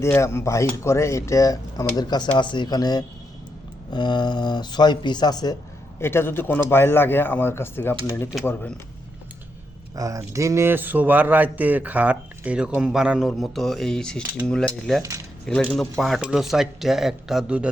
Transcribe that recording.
দিয়ে বাহির করে। এটা আমাদের কাছে আছে, এখানে 6 পিস আছে। এটা যদি কোনো বাইর লাগে আমার কাছ থেকে আপনি নিতে পারবেন। দিনে সোবার রাইতে খাট এরকম বানানোর মতো এই সিস্টেমগুলো এগুলা কিন্তু পার্ট হলো 4টা, একটা দুইটা।